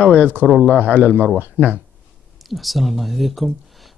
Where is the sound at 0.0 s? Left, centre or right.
Left.